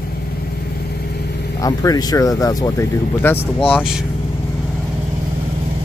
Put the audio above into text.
I'm pretty sure that that's what they do, but that's the wash.